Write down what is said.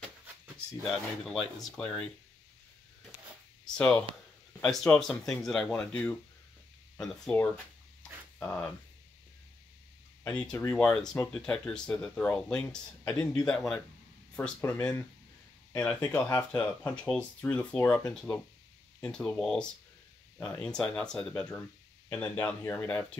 You see that? Maybe the light is glary. So I still have some things that I want to do on the floor. I need to rewire the smoke detectors so that they're all linked. I didn't do that when I first put them in, and I think I'll have to punch holes through the floor up into the walls, inside and outside the bedroom. And then down here, I'm gonna have to